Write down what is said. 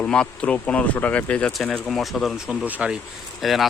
মাত্র 1500 টাকায় পেয়ে যাচ্ছেন এরকম অসাধারণ সুন্দর শাড়ি। এদের।